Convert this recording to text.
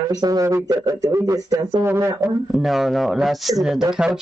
Or somewhere we did, like, did we do stencil on that one? No, that's the couch.